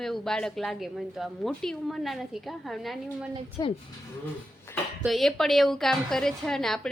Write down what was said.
એવું બાળક લાગે મને તો. આ મોટી ઉંમરના નથી કા, હા, નાની ઉંમરના જ છે ને. તો એ પણ એવું કામ કરે છે અને આપણે.